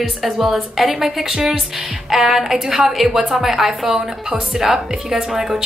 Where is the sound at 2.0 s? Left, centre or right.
Centre.